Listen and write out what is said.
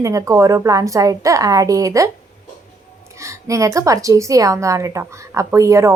നിങ്ങൾക്ക് ഓരോ പ്ലാന്റ്സ് ആയിട്ട് ആഡ് ചെയ്ത് നിങ്ങൾക്ക് പർച്ചേസ് ചെയ്യാവുന്നതാണ് കേട്ടോ. അപ്പോൾ ഈ ഒരു